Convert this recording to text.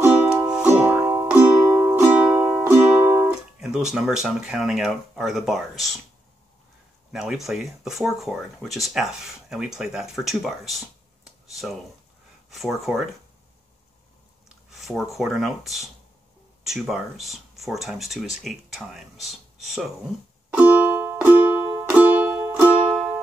4. And those numbers I'm counting out are the bars. Now we play the 4 chord, which is F, and we play that for 2 bars. So 4 chord, 4 quarter notes, 2 bars. 4 times 2 is 8 times. So.